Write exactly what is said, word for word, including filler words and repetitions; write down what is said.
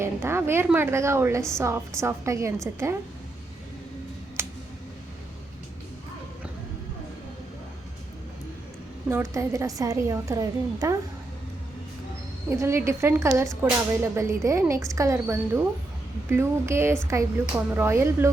ಅಂತ. ವೇರ್ ಮಾಡಿದಾಗ ಒಳ್ಳೆ ಸಾಫ್ಟ್ ಸಾಫ್ಟಾಗಿ ಅನಿಸುತ್ತೆ. ನೋಡ್ತಾ ಇದ್ದೀರಾ ಸ್ಯಾರಿ ಯಾವ ಥರ ಇದೆ ಅಂತ. ಇದರಲ್ಲಿ ಡಿಫ್ರೆಂಟ್ ಕಲರ್ಸ್ ಕೂಡ ಅವೈಲಬಲ್ ಇದೆ. ನೆಕ್ಸ್ಟ್ ಕಲರ್ ಬಂದು ಬ್ಲೂಗೆ sky blue com royal blue.